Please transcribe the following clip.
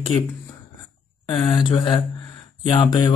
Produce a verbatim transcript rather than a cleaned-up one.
की जो है यहाँ पे।